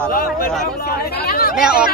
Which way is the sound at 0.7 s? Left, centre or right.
Left.